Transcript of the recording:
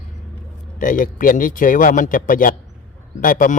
แต่อยากเปลี่ยนเฉยๆว่ามันจะประหยัด ได้ประมาณ